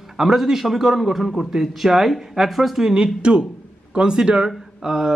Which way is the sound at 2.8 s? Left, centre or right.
Centre.